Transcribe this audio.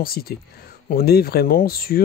Densité. On est vraiment sur